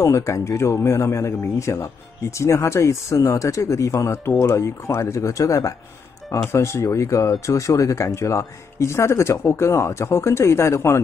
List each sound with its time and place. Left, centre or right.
0.0 s speech: left